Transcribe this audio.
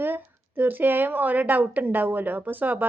തീർച്ചയായും ഓരോ ഡൗട്ട് ഉണ്ടാവുമല്ലോ. അപ്പോൾ.